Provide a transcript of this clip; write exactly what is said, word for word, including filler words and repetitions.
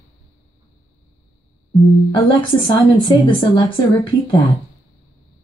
Alexa, Simon, say this. Alexa, repeat that.